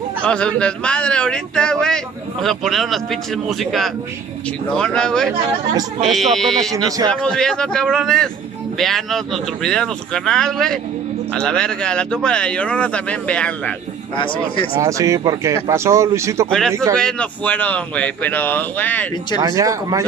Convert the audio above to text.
Vamos a hacer un desmadre ahorita, güey. Vamos a poner unas pinches música chingona, güey. Esto apenas inicia. Nos estamos viendo, cabrones. Véanos nuestro video, nuestro canal, güey. A la verga, la tumba de la Llorona también véanla, güey. Ah, sí. Ah, sí, porque pasó Luisito Comunica. Pero estos güeyes no fueron, güey. Pero, güey. Pinche Luisito.